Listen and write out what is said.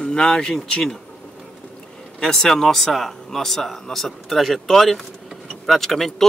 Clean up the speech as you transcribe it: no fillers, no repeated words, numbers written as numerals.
Na Argentina. Essa é a nossa trajetória. Praticamente todo.